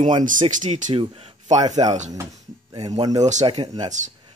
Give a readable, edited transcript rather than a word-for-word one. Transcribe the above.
160 to 5,000 in 1 millisecond, and that's